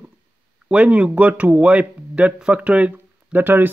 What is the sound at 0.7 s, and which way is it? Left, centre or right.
Speech, centre.